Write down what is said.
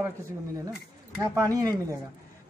किसी को मिले ना, यहाँ पानी ही नहीं मिलेगा।